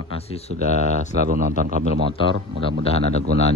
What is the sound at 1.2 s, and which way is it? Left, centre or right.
Speech, right.